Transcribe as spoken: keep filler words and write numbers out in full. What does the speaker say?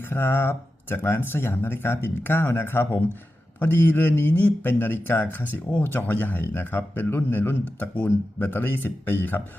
ครับ จากร้านสยามนาฬิกาปิ่นเกล้านะครับผม พอดีเรือนนี้นี่เป็นนาฬิกาคาซิโอจอใหญ่นะครับ เป็นรุ่นในรุ่นตระกูลแบตเตอรี่ สิบ ปีครับ